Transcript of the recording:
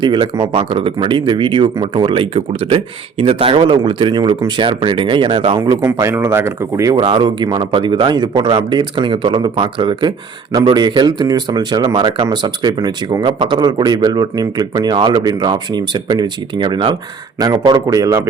விளக்கமாக பார்க்கறதுக்கு முன்னாடி இந்த வீடியோவுக்கு மட்டும் ஒரு லைக் கொடுத்துட்டு இந்த தகவலை உங்களுக்கு தெரிஞ்சவங்களுக்கும் ஷேர் பண்ணிவிடுங்க. ஏன்னா அது அவங்களுக்கும் பயனுள்ளதாக இருக்கக்கூடிய ஒரு ஆரோக்கியமான பதிவு தான். இது போன்ற அப்டேட்ஸ்கள் நீங்கள் தொடர்ந்து பார்க்குறதுக்கு நம்மளுடைய ஹெல்த் நியூஸ் தமிழ் சேனலை மறக்காமல் சப்ஸ்கிரைப் பண்ணி வச்சுக்கோங்க. பக்கத்தில் இருக்கக்கூடிய பெல் பட்டனையும் கிளிக் பண்ணி ஆல் அப்படின்ற ஆப்ஷனையும் செட் பண்ணி வச்சுக்கிட்டீங்க அப்படின்னா நாங்கள் போடக்கூடிய எல்லா